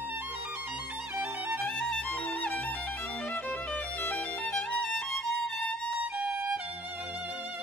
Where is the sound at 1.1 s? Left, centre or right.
Right.